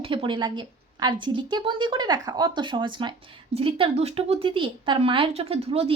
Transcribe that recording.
উঠে পড়ে লাগে। আর ঝিলিককে বন্দি করে রাখা অত সহজ নয়। ঝিলিক তার দুষ্ট বুদ্ধি দিয়ে তার মায়ের চোখে ধুলো দিয়ে।